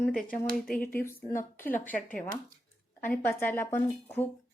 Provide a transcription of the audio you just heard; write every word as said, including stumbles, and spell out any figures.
तुम्ही त्याच्यामुळे इथे ही टिप्स नक्की लक्षात ठेवा आणि पचायला पण खूप.